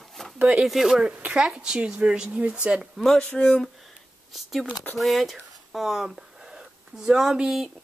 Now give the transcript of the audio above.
But if it were Krakachu's version, he would have said mushroom, stupid plant, zombie.